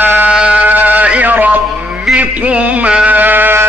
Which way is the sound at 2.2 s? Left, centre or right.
Right.